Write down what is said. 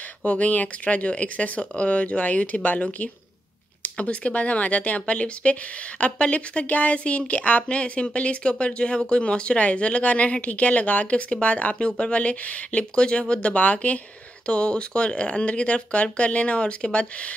हो गई एक्स्ट्रा, जो एक्सेस जो आई हुई थी बालों की। अब उसके बाद हम आ जाते हैं अपर लिप्स पे। अपर लिप्स का क्या है सीन कि आपने सिंपली इसके ऊपर जो है वो कोई मॉइस्चराइज़र लगाना है, ठीक है। लगा के उसके बाद आपने ऊपर वाले लिप को जो है वो दबा के तो उसको अंदर की तरफ कर्व कर लेना और उसके बाद।